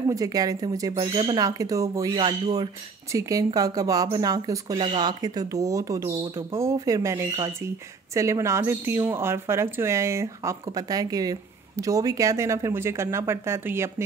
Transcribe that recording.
मुझे कह रहे थे मुझे बर्गर बना के दो, वही आलू और चिकन का कबाब बना के उसको लगा के तो दो तो दो तो वो। फिर मैंने कहा जी चले बना देती हूँ। और फ़र्क जो है आपको पता है कि जो भी कह देना फिर मुझे करना पड़ता है। तो ये अपने।